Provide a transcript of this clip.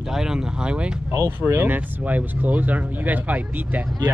Died on the highway. Oh, for real? And that's why it was closed. I don't know. You guys probably beat that. Yeah.